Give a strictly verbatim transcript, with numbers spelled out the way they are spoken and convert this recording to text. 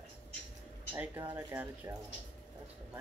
Thank God I got a job. That's the